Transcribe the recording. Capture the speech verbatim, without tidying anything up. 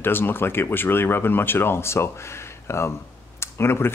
It doesn't look like it was really rubbing much at all. So um, I'm gonna put a